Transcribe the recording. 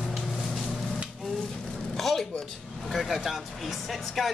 In Hollywood. I'm going to go down to P6, going